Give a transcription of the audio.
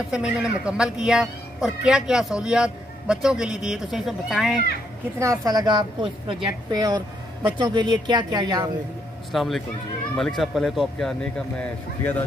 अरसे में इन्होंने मुकम्मल किया और क्या क्या सहूलियात बच्चों के लिए दी। तो सही से बताएं, कितना अर्सा लगा आपको इस प्रोजेक्ट पे और बच्चों के लिए क्या क्या यहाँ? अस्सलाम वालेकुम जी मलिक साहब, पहले तो आपके आने का मैं शुक्रिया अदा।